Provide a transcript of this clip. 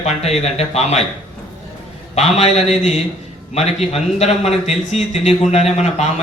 పంట ఏదంటే palm oil. Palm oil అనేది మనకి అందరం మనకు తెలిసి తెలియకుండానే మన పామాయిల్.